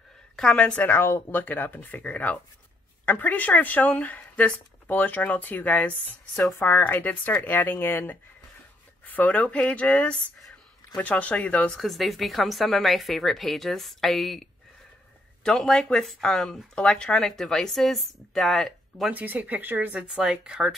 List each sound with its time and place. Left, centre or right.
0.6 s speech: left
0.8 s speech: left
1.4 s speech: left
6.3 s a woman's voice: centre
6.8 s speech: left
11.8 s a woman's voice: centre
19.0 s speech: right
20.1 s speech: centre